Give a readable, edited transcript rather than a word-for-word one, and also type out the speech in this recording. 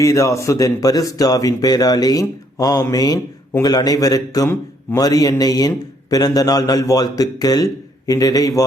பிதா, சுதன், பரிசுத்த ஆவியின் பெயராலே ஆமேன். உங்கள் அனைவருக்கும் மரியன்னையின் பிறந்த நாள் நல்வாழ்த்துக்கள். இன்று.